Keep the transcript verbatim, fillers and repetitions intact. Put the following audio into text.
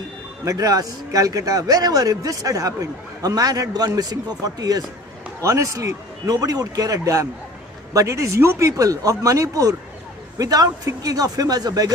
Madras, Calcutta, wherever, if this had happened, a man had gone missing for forty years, honestly, nobody would care a damn. But it is you people of Manipur, without thinking of him as a beggar.